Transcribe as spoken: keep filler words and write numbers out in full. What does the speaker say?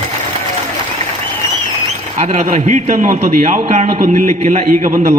ಆದ್ರೆ ಅದರ ಹೀಟ್ ಅನ್ನುವಂಥದ್ದು ಯಾವ ಕಾರಣಕ್ಕೂ ನಿಲ್ಲಕ್ಕಿಲ್ಲ. ಈಗ ಬಂದ.